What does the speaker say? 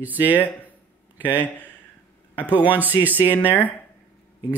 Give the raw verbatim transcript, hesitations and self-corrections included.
You see it? Okay. I put one C C in there. You can